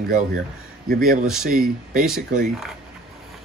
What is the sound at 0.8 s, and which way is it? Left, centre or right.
Speech, right.